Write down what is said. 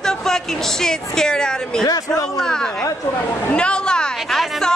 The fucking shit scared out of me. That's what I wanted to know. That's what I wanted. No lie. I saw.